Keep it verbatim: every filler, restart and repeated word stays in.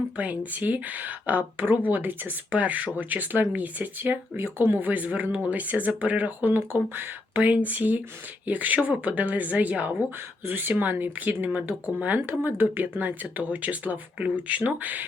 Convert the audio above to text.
Пенсії проводиться з першого числа місяця, в якому ви звернулися за перерахунком пенсії. Якщо ви подали заяву з усіма необхідними документами до п'ятнадцятого числа включно.